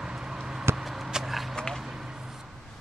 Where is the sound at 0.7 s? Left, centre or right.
Right.